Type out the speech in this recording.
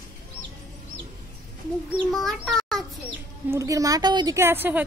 মুরগির মাটা আছে। মুরগির মাটা ওইদিকে আছে হয়তো।